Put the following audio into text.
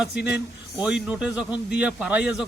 চিনেন, ওই নোটে যখন দিয়ে পাড়াইয়ে যখন।